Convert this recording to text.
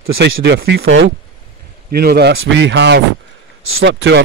decides to do a free fall, you know that we have slipped to our